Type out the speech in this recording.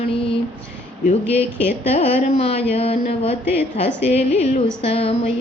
યુગે ખેતરમાં વતે થશે લીલું સમય.